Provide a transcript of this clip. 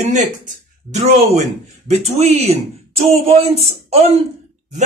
Connect drawn between two points on.